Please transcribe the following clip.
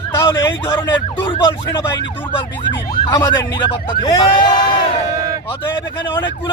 তাহলে এই ধরনের দুর্বল সেনাবাহিনী, দুর্বল বিজিবি আমাদের নিরাপত্তা দিতে পারবে না। অতএব এখানে অনেকগুলো।